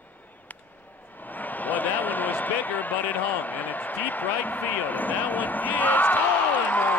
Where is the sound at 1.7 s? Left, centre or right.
Left.